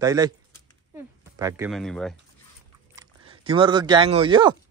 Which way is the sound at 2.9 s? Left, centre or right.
Centre.